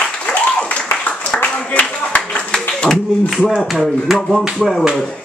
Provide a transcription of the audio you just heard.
I didn't even swear, Perry. Not one swear word.